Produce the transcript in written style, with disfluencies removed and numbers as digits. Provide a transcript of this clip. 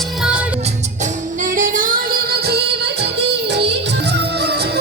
ಕನ್ನಡ ನಾಡಿನ ಜೀವನದಿ.